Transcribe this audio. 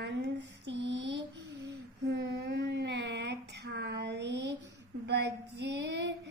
सी हूँ मैं थाली बज।